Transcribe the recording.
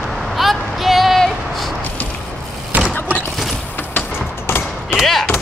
Up, yay! Yeah!